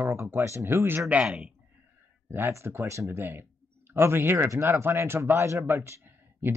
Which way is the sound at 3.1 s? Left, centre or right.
Right.